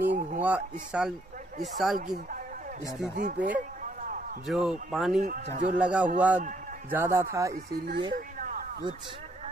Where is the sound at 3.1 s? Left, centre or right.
Right.